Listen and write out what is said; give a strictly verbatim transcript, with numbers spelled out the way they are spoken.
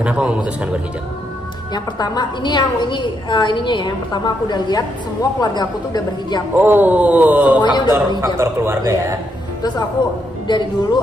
Kenapa memutuskan berhijab? Yang pertama, ini yang ini uh, ininya ya. Yang pertama aku udah lihat semua keluarga aku tuh udah berhijab. Oh, Semuanya udah berhijab. faktor Faktor keluarga ya. Terus aku dari dulu.